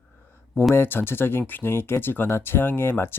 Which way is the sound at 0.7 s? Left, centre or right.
Left.